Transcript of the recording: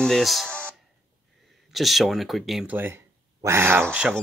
This, just showing a quick gameplay. Wow, Shovel.